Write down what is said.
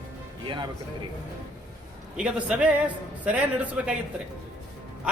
ಏನಾಗಬೇಕಂತೀರಿ ಈಗ? ಈಗ ಅದು ಸಭೆ ಸರಿಯಾಗಿ ನಡೆಸಬೇಕಾಗಿತ್ತು ರೀ.